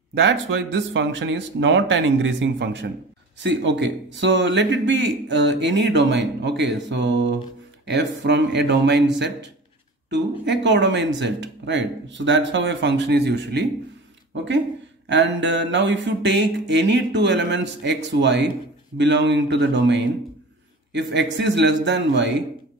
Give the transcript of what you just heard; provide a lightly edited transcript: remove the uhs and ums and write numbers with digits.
That's why this function is not an increasing function. See, okay, so let it be any domain. Okay, so f from a domain set to a codomain set, right? So that's how a function is usually. Okay, and now if you take any two elements x, y belonging to the domain, if x is less than y,